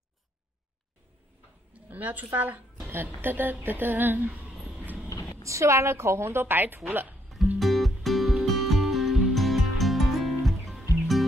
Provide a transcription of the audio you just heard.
我们要出发了！哒哒哒哒哒，吃完了口红都白涂了。